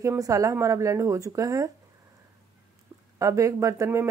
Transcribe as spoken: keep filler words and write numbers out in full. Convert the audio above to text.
देखिए मसाला हमारा ब्लेंड हो चुका है। अब एक बर्तन में।